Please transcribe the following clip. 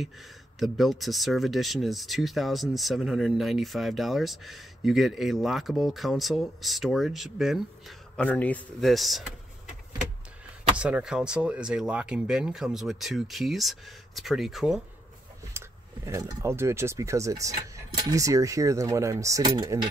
The Built to Serve edition is $2,795. You get a lockable console storage bin. Underneath this center console is a locking bin, comes with two keys. It's pretty cool. And I'll do it just because it's easier here than when I'm sitting in the